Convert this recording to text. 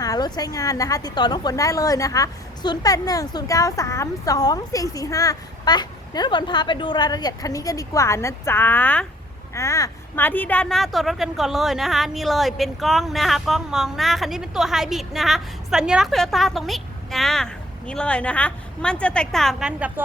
ารถใช้งานนะคะ ติดต่อน้องฝนได้เลยนะคะ 0810932445 ไปเดี๋ยวน้องฝนพาไปดูรายละเอียดคันนี้กันดีกว่านะจ๊ะ มาที่ด้านหน้าตัวรถกันก่อนเลยนะคะ นี่เลยเป็นกล้องนะคะ กล้องมองหน้าคันนี้เป็นตัวไฮบริดนะคะ สัญลักษณ์โตโยต้าตรงนี้ นี่เลยนะคะ มันจะแตกต่างกันกับตัว